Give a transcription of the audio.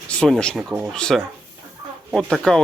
Соняшникового. Все. От така.